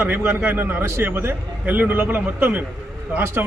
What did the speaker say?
రేపు కనుక ఆయన అరెస్ట్ చేయకపోతే ఎల్లుండి లోపల మొత్తం మేము రాష్ట్రం.